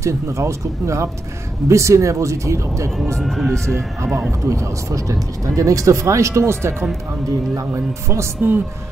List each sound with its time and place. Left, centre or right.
0.0 s speech: right
3.2 s speech: centre
4.5 s speech: right